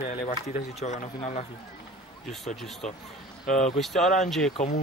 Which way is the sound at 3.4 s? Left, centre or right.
Left.